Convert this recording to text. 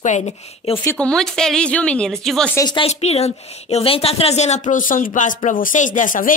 Né? Eu fico muito feliz, viu, meninas, de você estar inspirando. Eu venho estar trazendo a produção de base para vocês dessa vez.